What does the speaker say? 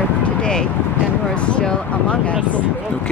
Today and who are still among us.